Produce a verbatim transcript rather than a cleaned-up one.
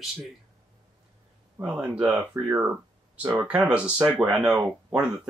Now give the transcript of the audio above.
See. Well, and uh, for your, so kind of as a segue, I know one of the